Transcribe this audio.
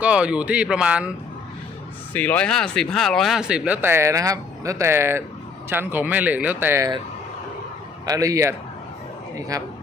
ก็อยู่ที่ประมาณ 450 550 แล้วแต่นะครับ แล้วแต่ชั้นของแม่เหล็กแล้วแต่ รายละเอียด นี่ครับ